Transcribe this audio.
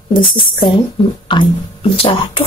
This is current I, which I have to